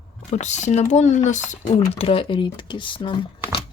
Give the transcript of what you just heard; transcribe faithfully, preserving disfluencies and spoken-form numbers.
От Сінабон у нас ультра рідкісна.